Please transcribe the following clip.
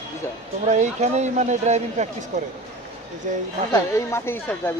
জি sir. তোমরা এইখানেই মানে ড্রাইভিং প্র্যাকটিস করে, এই যে এই মাঠে? এই মাঠেই স্যার।